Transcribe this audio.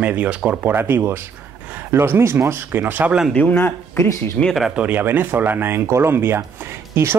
Medios corporativos. Los mismos que nos hablan de una crisis migratoria venezolana en Colombia y